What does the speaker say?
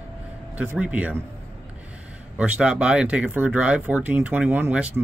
To 3 p.m. Or stop by and take it for a drive, 1421 West